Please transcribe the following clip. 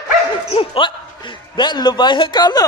What? That lebih color.